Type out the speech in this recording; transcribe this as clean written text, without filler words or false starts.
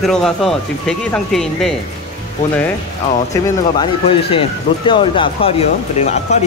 들어가서 지금 대기 상태인데 오늘 재밌는 거 많이 보여주신 롯데월드 아쿠아리움 그리고.